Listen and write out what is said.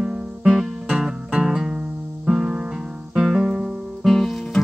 (no speech)